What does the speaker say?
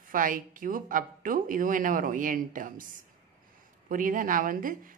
5 cube up to இதுவும் என்ன வரும்? N terms. புரியுதா? நான் வந்து